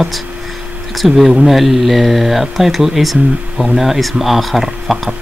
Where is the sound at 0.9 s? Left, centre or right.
Centre.